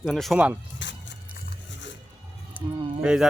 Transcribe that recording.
মানে সমান। এই।